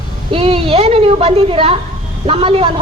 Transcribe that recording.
ಈ ಏನು ನೀವು ಬಂದಿದ್ದೀರಾ, ನಮ್ಮಲ್ಲಿ ಒಂದು.